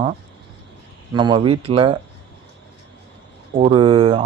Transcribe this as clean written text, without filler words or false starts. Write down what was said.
நம்ம வீட்டில் ஒரு.